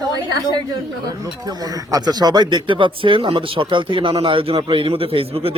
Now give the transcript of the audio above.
আসার জন্য। আচ্ছা, সবাই দেখতে পাচ্ছেন আমাদের সকাল থেকে নানান আয়োজন আপনারা এর মধ্যে ফেসবুকে।